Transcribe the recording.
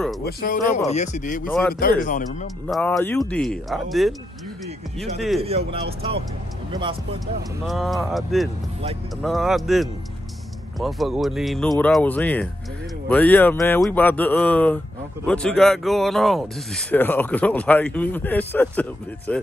What showed that one? Yes, it did. We seen the 30s on it, remember? Nah, you did. I didn't. You did, because you shot the video when I was talking. Remember I spun out? Nah, I didn't. Like this? No, I didn't. Motherfucker wouldn't even knew what I was in. But yeah, man, we about to, what you got going on? This is said, Uncle don't like me, man. Shut up, bitch.